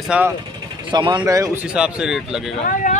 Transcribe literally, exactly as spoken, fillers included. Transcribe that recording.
ऐसा सामान रहे उस हिसाब से रेट लगेगा।